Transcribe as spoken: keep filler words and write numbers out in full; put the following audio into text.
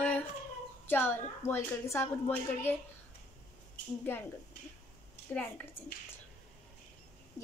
चावल बॉईल करके, सारा कुछ बॉईल करके ग्राइंड कर देंगे, ग्राइंड कर देंगे।